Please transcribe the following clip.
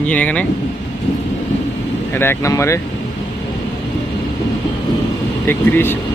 Engine এখানে, এটা 1 নম্বরে 31।